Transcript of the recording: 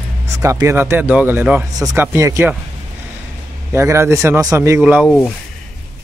As capinhas dá até dó, galera, ó. Essas capinhas aqui, ó. E agradecer ao nosso amigo lá, o